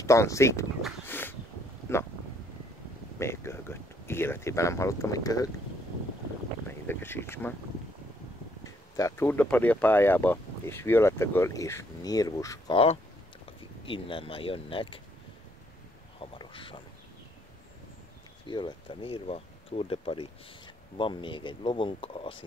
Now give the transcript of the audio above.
Tanszik. Na, miért köhögött? Életében nem hallottam, hogy köhög. Ne idegesíts már. Tehát Tour de Paris a pályába, és Violetta Girl és Nirvuska, akik innen már jönnek hamarosan. Violetta, Nirva, Tour de Paris. Van még egy lovunk, a